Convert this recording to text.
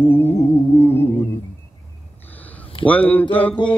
ولتكن.